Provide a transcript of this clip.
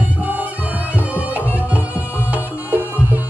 (no speech)